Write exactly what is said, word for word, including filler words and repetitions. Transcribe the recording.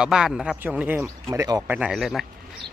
บ้านนะครับ ช่วงนี้ไม่ได้ออกไปไหนเลยนะ